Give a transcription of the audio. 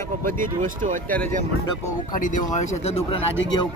બધી જ વસ્તુ અત્યારે જે મંડપો ઉખાડી દેવામાં આવે છે. તદુપરાંત આ જગ્યા.